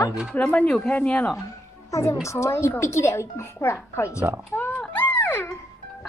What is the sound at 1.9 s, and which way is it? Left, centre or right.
A woman's voice, left.